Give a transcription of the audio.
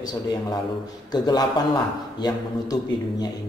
Episode yang lalu, kegelapanlah yang menutupi dunia ini.